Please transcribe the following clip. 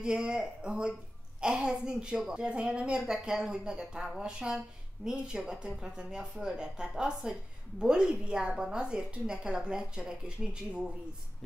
Hogy ehhez nincs joga. Ez engem nem érdekel, hogy nagy a távolság, nincs joga tönkretenni a földet. Tehát az, hogy Bolíviában azért tűnnek el a gleccserek, és nincs ivóvíz.